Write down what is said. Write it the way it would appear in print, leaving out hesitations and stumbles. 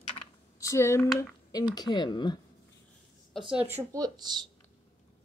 Tim and Kim. A set of triplets.